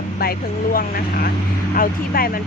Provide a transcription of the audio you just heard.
ใบเพิ่งร่วงนะคะ เอาที่ใบมัน